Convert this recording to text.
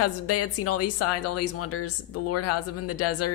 They had seen all these signs, all these wonders. The Lord has them in the desert.